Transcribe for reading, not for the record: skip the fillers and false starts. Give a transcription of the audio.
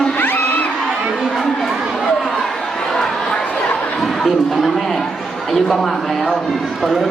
ดีเหมือนกันนะแม่ อายุก็มากแล้ว ก็เลย